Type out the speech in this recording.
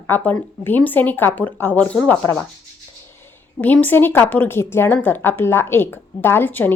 आपण भीमसेनी कापूर आवर्जून वापरावा. भीमसेनी कापूर घेतल्यानंतर आपल्याला एक दालचिनी.